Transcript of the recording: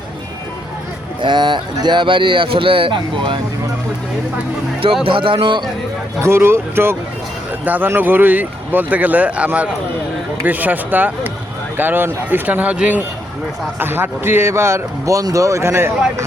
দিয়াবাড়ি আসলে চোখ ধাঁধানো গরু, চোখ ধাঁধানো গরুই বলতে গেলে আমার বিশ্বাসটা, কারণ ইস্টার্ন হাউজিং হাটটি এবার বন্ধ, এখানে।